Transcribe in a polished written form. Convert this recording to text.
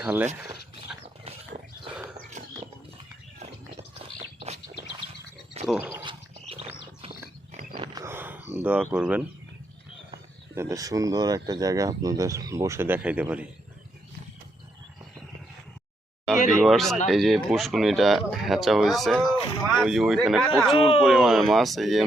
খালে। তো দোয়া করবেন যাতে সুন্দর একটা জায়গা আপনাদের বসে দেখাইতে পারি। ভিউয়ার্স, এই যে পুষ্করিণীটা হেঁচা হয়েছে, ওই যে ওইখানে প্রচুর পরিমাণে মাছ, এই যে।